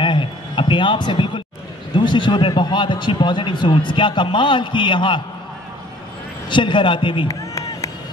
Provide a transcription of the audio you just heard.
है अपने आप से बिल्कुल। दूसरी छोर पर बहुत अच्छी पॉजिटिव सूट्स, क्या कमाल की यहाँ चलकर आते हुए।